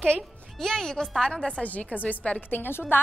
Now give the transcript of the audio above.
Ok? E aí, gostaram dessas dicas? Eu espero que tenha ajudado.